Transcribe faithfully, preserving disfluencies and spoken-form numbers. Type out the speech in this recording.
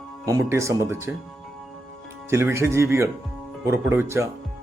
മമ്മൂട്ടിയെ സംബന്ധിച്ച് ചില വിഷജീവികൾ പുറപ്പെടുവിച്ച.